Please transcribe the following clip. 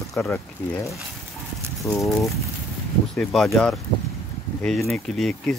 कर रखी है, तो उसे बाज़ार भेजने के लिए किस